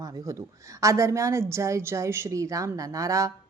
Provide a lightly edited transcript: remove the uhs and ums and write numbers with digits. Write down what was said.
આવ્યું હતું. આ દરમિયાન જય જય શ્રી રામના નારા.